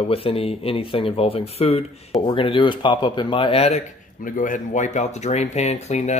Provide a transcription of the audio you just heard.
with anything involving food. What we're going to do is pop up in my attic. I'm going to go ahead and wipe out the drain pan, clean that.